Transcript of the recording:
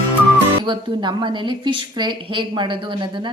ಇವತ್ತು ನಮ್ಮ ಮನೇಲಿ ಫಿಶ್ ಫ್ರೈ ಹೇಗೆ ಮಾಡೋದು ಅನ್ನೋದನ್ನ.